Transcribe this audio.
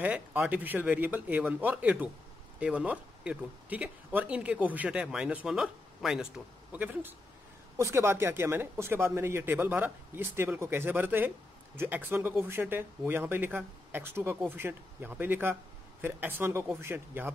है artificial variable a1 और a2, a1 और a2, ठीक है, और इनके कोफिशिएंट है -1 और -2। ओके फ्रेंड्स, उसके बाद क्या किया मैंने, उसके बाद मैंने ये टेबल भरा। इस टेबल को कैसे भरते हैं, जो x1 का कोफिशिएंट है वो यहाँ पे लिखा, x2 का कोफिशिएंट यहाँ पे लिखा, फिर s1 का कोफिशिएंट यहाँ।